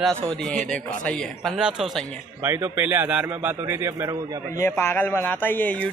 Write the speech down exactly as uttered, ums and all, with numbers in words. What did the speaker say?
सौ दिए हैं, देखो सही है, पंद्रह सौ सही है। भाई। तो पहले हज़ार में बात हो रही थी, अब मेरे को क्या पता। ये पागल बनाता है ये।